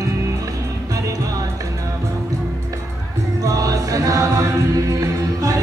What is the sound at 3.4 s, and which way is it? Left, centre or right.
Music, right.